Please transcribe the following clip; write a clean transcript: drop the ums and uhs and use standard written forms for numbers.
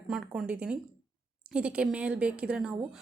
ಮಾಡ್ಕೊಂಡಿದ್ದೀನಿ. ಇದಕ್ಕೆ ಮೇಲೆ ಬೇಕಿದ್ರೆ ನಾವು.